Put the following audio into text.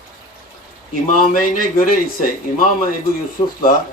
İmameyn'e göre ise İmam Ebu Yusuf'la.